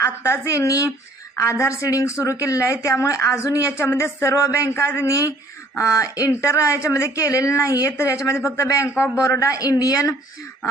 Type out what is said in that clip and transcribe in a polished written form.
आत्ताच यांनी आधार सीडिंग सुरू केलेलं आहे, त्यामुळे अजून याच्यामध्ये सर्व बँका त्यांनी इंटर याच्यामध्ये केलेलं नाही आहे. तर याच्यामध्ये फक्त बँक ऑफ बरोडा, इंडियन.